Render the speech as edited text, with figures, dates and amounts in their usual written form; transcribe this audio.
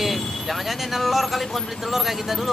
Jangan-jangan dia nelor kali, bukan beli telur kayak kita dulu.